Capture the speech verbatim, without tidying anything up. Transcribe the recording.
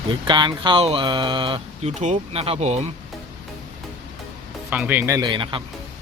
หรือการเข้าเอ่อ YouTube นะครับผม ฟังเพลงได้เลยนะครับ